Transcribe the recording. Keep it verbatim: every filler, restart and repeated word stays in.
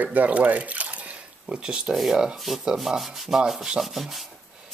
That away with just a uh, with a, my knife or something.